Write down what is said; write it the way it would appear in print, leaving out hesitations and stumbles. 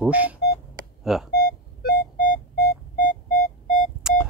Couche.